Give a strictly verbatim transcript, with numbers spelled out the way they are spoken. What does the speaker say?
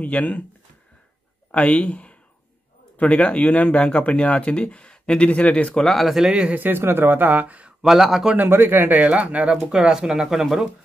N I చూడండి ఇక్కడ union bank of India వచ్చింది. నేను దీన్ని సెలెక్ట్ చేసుకోవాలా. అలా సెలెక్ట్ చేసుకున్న తర్వాత వాళ్ళ అకౌంట్ నెంబరు ఇక్కడ ఎంటర్ చేయాలా. నా బుక్లో రాసుకున్న అకౌంట్ నెంబరు.